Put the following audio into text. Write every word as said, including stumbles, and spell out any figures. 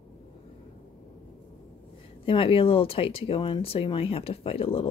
They might be a little tight to go in, so you might have to fight a little.